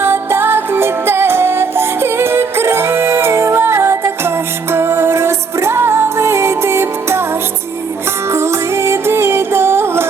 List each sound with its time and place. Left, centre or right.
0.0 s music: right
8.3 s music: right